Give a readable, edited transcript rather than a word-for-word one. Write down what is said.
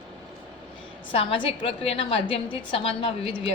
સામાજિક પ્રક્રિયાના માધ્યમથી જ સમાજમાં વિવિધ.